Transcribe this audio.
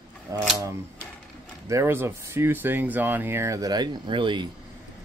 There was a few things on here that I didn't really